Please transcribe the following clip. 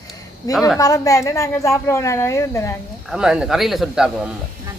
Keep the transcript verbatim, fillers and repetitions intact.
நீங்கள் மறந்தானே நாங்கள் சாப்பிடுவோம். நான் இருந்தேன் நாங்கள். ஆமாம், இந்த கரையில் சொல்லி சாப்பிடுவோம். ஆமாம். நான்.